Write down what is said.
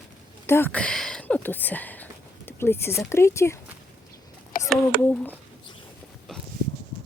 Так, ну тут все. Теплиці закриті, слава Богу.